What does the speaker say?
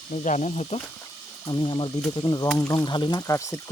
আপনি জানেন হয়তো আমি আমার ভিডিওতে কোনো রং টং ঢালি না, কাট সেট।